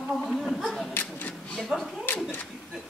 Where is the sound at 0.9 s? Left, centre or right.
Left.